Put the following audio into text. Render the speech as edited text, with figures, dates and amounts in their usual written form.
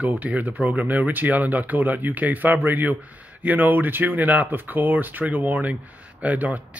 Go to hear the programme now. richieallen.co.uk, Fab Radio, you know, the TuneIn app, of course, trigger warning,